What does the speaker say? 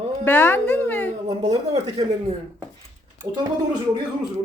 Beğendin mi? Lambaları da var tekerlerinin. O tarafa doğru sür, oraya doğru sür.